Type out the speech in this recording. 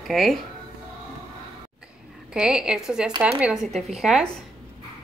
Ok. Ok, estos ya están, mira si te fijas.